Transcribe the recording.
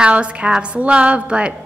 Cows, calves love, but